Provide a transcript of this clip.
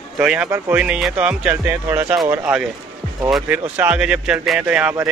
तो यहाँ पर कोई नहीं है तो हम चलते हैं थोड़ा सा और आगे, और फिर उससे आगे जब चलते हैं तो यहाँ पर।